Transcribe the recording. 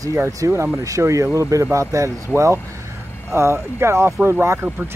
ZR2, and I'm going to show you a little bit about that as well. You got off-road rocker